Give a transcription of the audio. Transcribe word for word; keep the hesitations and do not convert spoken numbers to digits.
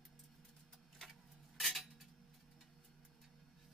(no speech)